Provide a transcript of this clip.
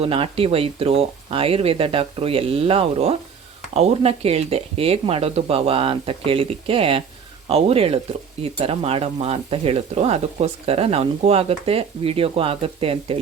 ನಾಟಿ ವೈದ್ಯರು, ಆಯುರ್ವೇದ ಡಾಕ್ಟ್ರು ಎಲ್ಲ ಅವರು. ಅವ್ರನ್ನ ಕೇಳಿದೆ, ಹೇಗೆ ಮಾಡೋದು ಬಾವ ಅಂತ ಕೇಳಿದ್ದಕ್ಕೆ ಅವ್ರು ಹೇಳಿದ್ರು, ಈ ಥರ ಮಾಡಮ್ಮ ಅಂತ ಹೇಳಿದ್ರು. ಅದಕ್ಕೋಸ್ಕರ ನನಗೂ ಆಗುತ್ತೆ, ವೀಡಿಯೋಗೂ ಆಗುತ್ತೆ ಅಂತೇಳಿ.